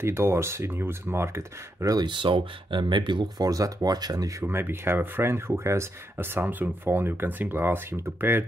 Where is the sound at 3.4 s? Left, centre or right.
Right.